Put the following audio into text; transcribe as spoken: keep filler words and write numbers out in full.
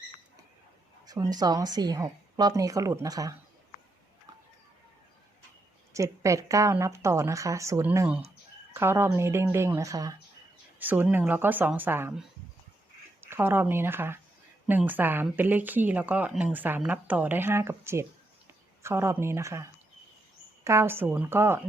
ศูนย์สองสี่หกรอบนี้ก็หลุดนะคะ เจ็ดแปดเก้านับต่อนะคะศูนย์หนึ่งเข้ารอบนี้เด้งๆนะคะ ศูนย์หนึ่งแล้วก็สองสาม เข้ารอบนี้นะคะหนึ่งสามเป็นเลขคี่แล้วก็หนึ่งสามนับต่อได้ห้ากับเจ็ด เข้ารอบนี้นะคะ เก้าศูนย์ก็